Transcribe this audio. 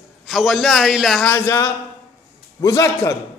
حولناها إلى هذا مذكر.